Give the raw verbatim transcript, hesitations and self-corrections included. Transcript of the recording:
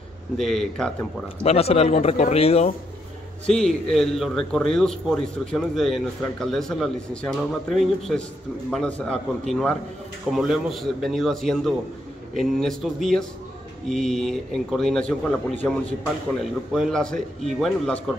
De cada temporada. ¿Van a hacer algún recorrido? Sí, eh, los recorridos por instrucciones de nuestra alcaldesa, la licenciada Norma Treviño, pues es, van a, a continuar como lo hemos venido haciendo en estos días y en coordinación con la Policía Municipal, con el grupo de enlace y bueno, las corporaciones.